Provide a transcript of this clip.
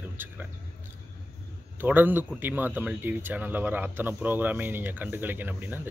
தெரிவிச்சுக்கிறேன். தொடர்ந்து குட்டிமா தமிழ் டிவி சேனலில் வர அத்தனை ப்ரோக்ராமையும் நீங்கள் கண்டுகளிக்கணும் அப்படின்னா இந்த